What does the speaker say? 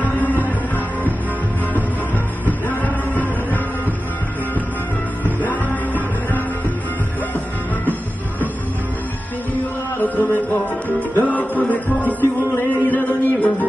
Il y aura d'autres métros, qui suivront les anonymes.